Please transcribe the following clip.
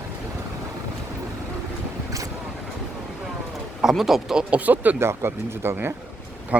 아무도 없었던데 아까 민주당에?